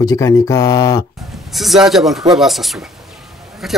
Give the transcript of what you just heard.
Kugikanika. Si zaaki abantu kuba basasula. Kati.